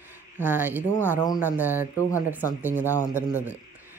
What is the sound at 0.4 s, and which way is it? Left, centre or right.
Speech, centre.